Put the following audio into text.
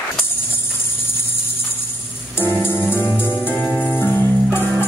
(no speech)